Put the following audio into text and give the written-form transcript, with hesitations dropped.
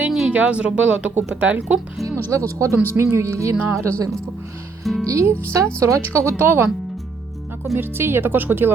Я зробила таку петельку і, можливо, згодом зміню її на резинку. І все, сорочка готова. На комірці я також хотіла